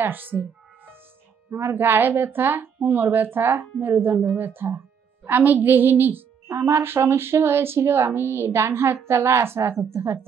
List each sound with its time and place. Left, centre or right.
0.0 s music: right
1.5 s a woman's voice: right